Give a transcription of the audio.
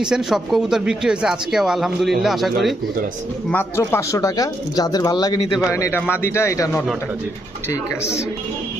সব কবুতর বিক্রি হয়েছে আজকেও আলহামদুলিল্লাহ, আশা করি। কবুতর আছে। মাত্র 500 টাকা, যাদের ভাল লাগে নিতে পারেন। এটা মাদিটা, এটা নটটা। নটটা, জি। ঠিক আছে।